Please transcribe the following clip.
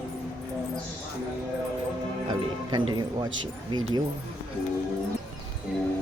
அப்படி continue watch video.